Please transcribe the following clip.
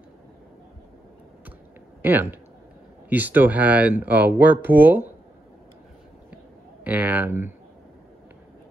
And he still had a Whirlpool and